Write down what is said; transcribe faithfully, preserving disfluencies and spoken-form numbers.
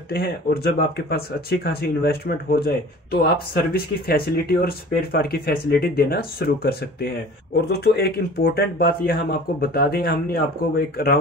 हैं और जब आपके पास अच्छी खासी इन्वेस्टमेंट हो जाए तो आप सर्विस की फैसिलिटी और स्पेयर पार्ट की फैसिलिटी देना शुरू कर सकते हैं। और दोस्तों एक इम्पोर्टेंट बात यह हम आपको बता दें, हमने आपको एक राउंड।